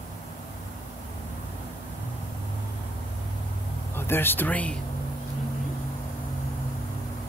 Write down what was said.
Oh, there's three.